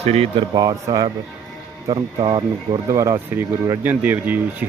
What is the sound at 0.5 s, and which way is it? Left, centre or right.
Speech, right.